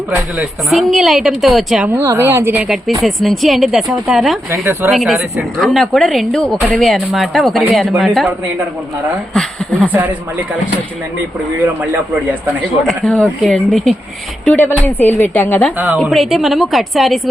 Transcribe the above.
Praise లో ఇస్తున్నా. Single item తో వచ్చాము అభయ ఆంజనేయ కట్ పీసెస్ నుంచి. And దశావతార Venkateswara sari centre. అన్న కూడా రెండు ఒకరివే అనమాట, ఒకరివే అనమాట. ఏంటనుకుంటున్నారా? ఫుల్ శారీస్ మళ్ళీ కలెక్షన్ వచ్చిందండి. ఇప్పుడు వీడియోలో మళ్ళీ అప్లోడ్ చేస్తాను అవి కూడా. ఓకే అండి, 299 సేల్ పెట్టాం కదా. ఇప్పుడైతే మనము కట్ సారీస్.